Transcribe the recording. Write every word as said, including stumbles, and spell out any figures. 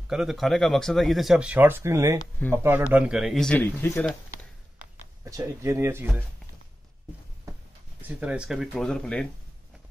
Colour दिखाने का मकसद है, इधर से आप शॉर्ट स्क्रीन लें, अपना ऑर्डर डन करें इजीली, ठीक है ना। अच्छा, एक ये नया चीज़ है, इसी तरह इसका भी ट्राउजर प्लेन।